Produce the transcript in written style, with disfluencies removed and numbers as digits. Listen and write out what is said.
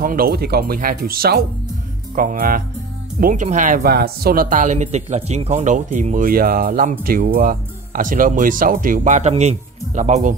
Khoản đủ thì còn 12 triệu 6. Còn 4.2 và Sonata Limited là chuyển khoản đủ thì 15 triệu, xin lỗi, 16 triệu 300 nghìn là bao gồm.